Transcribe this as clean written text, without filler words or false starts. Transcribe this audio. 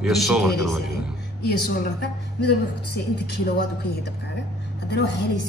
Iyo solarkana waa jira. Iyo solarka. Mid walba wuxuu kutusaya inta kilowatt uu ka yahay dabkaaga. Haddana waxaa helaysa.